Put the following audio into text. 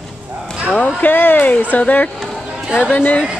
Okay, so they're the new.